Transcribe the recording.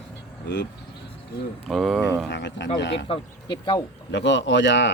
ปึ๊บ เออ เออ ทางอาจารย์ยา 979 79 แล้วก็อยา